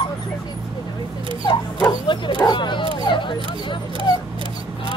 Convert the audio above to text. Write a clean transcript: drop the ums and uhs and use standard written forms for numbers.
Look at it go.